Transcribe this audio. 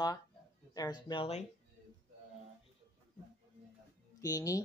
There's Millie, Deenie.